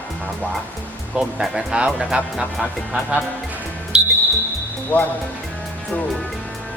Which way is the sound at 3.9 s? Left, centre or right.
Centre.